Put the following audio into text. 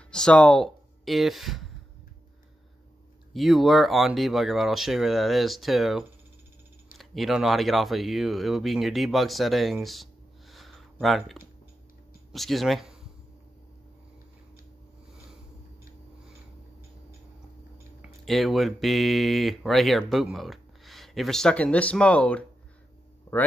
So if you were on debugger mode, I'll show you where that is too. You don't know how to get off of you. It would be in your debug settings. Right. Excuse me. It would be right here, boot mode. If you're stuck in this mode, right